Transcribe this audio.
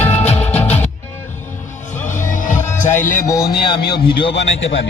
চাইলে বউ নিয়ে আমিও ভিডিও বানাইতে পারি।